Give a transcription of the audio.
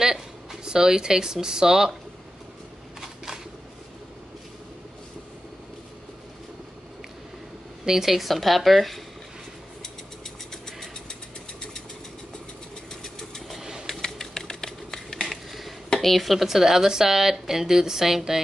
It. So you take some salt, then you take some pepper, then you flip it to the other side and do the same thing.